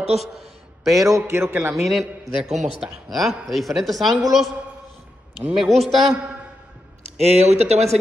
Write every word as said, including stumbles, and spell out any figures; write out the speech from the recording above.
Pero quiero que la miren de cómo está, ¿verdad? De diferentes ángulos. A mí me gusta. Eh, ahorita te voy a enseñar.